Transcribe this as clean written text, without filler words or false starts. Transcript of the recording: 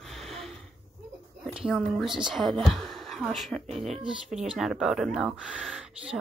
But he only moves his head. I'll show, this video is not about him though. So.